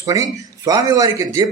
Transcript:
స్వామివారికి దీప.